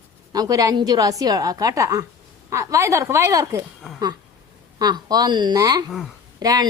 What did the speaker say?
നമുക്കൊരു 5 പ്രാവശ്യം ആക്കാം കേട്ടോ. ആ ആ, വായി തുറക്ക്, വായി തുറക്ക്. ആ ആ, 1, 2.